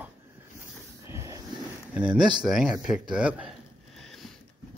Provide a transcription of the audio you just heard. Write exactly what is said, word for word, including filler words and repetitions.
And then this thing I picked up.